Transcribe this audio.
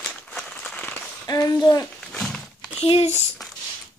And he's